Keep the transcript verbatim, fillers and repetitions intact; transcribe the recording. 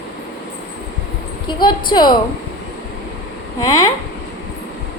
কি করছো? হ্যাঁ।